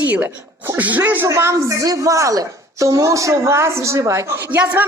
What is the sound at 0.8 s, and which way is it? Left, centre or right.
Speech, right.